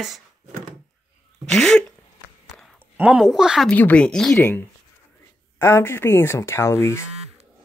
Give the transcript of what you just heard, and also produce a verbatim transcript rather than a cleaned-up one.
Mama, what have you been eating? I'm just eating some calories.